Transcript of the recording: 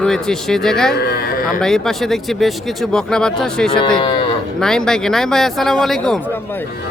রয়েছে সে জায়গায় আমরা এই পাশে দেখছি বেশ কিছু বকনা বাচ্চা, সেই সাথে নাইম ভাইকে। নাইম ভাই, আসসালামু আলাইকুম।